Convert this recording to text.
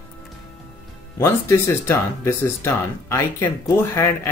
Once this is done, I can go ahead